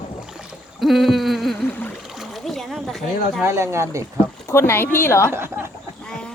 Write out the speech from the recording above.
อืม เดี๋ยวพี่อย่านั่งตะแคง อันนี้เราใช้แรงงานเด็กครับ คนไหนพี่เหรอ ไปนะ